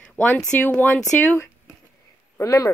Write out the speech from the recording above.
1 2 1 2. Remember,